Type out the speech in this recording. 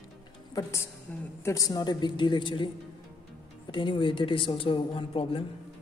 But that's not a big deal actually. But anyway, that is also one problem.